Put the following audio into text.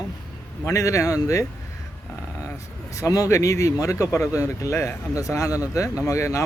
மனிதனை வந்து சமூக நீதி மறுக்கப்படுறதும் இருக்குல்ல, அந்த சனாதனத்தை நமக்கு நாம்.